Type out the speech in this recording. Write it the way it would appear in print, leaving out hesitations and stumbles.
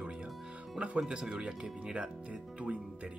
Una fuente de sabiduría que viniera de tu interior.